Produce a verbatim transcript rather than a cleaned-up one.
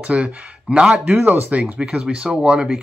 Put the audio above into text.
To not do those things because we so want to be.